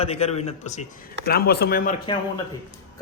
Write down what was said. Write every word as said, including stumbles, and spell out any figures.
કરવી નથી. પછી લાંબો સમય અમારે ખ્યામવું નથી.